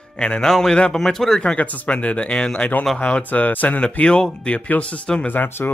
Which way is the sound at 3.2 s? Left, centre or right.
Left.